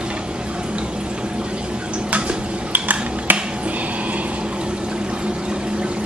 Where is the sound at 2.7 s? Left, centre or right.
Right.